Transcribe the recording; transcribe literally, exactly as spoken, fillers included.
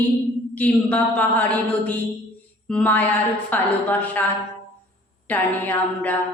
কিংবা পাহাড়ি নদী, মায়ার ভালোবাসার টানে আমরা।